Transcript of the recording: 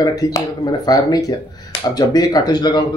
ठीक नहीं था तो मैंने फायर नहीं किया। अब जब भी ये कार्ट्रिज लगाऊंगा तो।